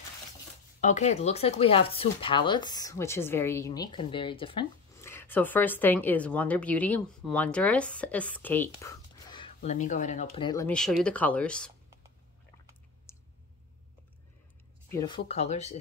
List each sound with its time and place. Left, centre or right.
0.7 s speech: left; by 11.7 s centre
14.9 s speech: centre